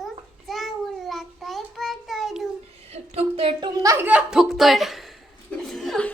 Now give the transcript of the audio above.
जाऊ लागताय पडतोय धूम. ठुकतोय टुम नाही ग. थुकतोय.